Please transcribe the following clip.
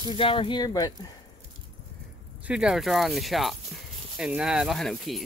Screwdriver here, but screwdrivers are in the shop, and I don't have no keys.